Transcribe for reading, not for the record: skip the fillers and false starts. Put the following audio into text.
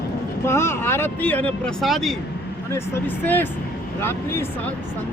મહાઆરતી અને પ્રસાદી અને સવિશેષ રાત્રિ.